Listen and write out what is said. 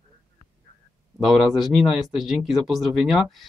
Dobra, ze Żnina jesteś, dzięki za pozdrowienia.